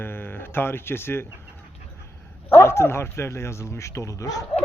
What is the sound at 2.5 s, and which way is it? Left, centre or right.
Speech, left.